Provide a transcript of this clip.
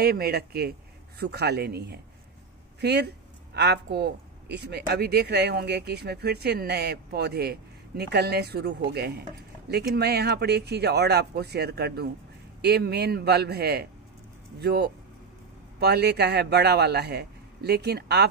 में रख के सुखा लेनी है। फिर आपको इसमें अभी देख रहे होंगे कि इसमें फिर से नए पौधे निकलने शुरू हो गए हैं। लेकिन मैं यहाँ पर एक चीज़ और आपको शेयर कर दूँ, ये मेन बल्ब है जो पहले का है, बड़ा वाला है, लेकिन आप।